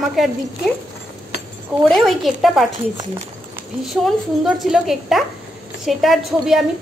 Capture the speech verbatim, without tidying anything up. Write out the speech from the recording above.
আমাকে আর দীপকে করে ওই কেকটা পাঠিয়েছে। ভীষণ সুন্দর ছিল কেকটা, সেটার ছবি আমি।